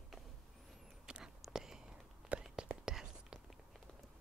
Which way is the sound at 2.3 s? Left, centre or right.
Right.